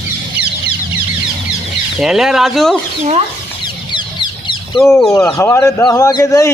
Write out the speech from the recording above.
હેલે રાજુ, તું સવારે 10 વાગે જઈ.